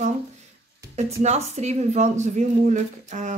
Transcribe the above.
Van het nastreven van zoveel mogelijk.